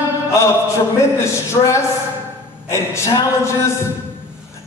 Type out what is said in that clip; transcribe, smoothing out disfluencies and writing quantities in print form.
Of tremendous stress and challenges.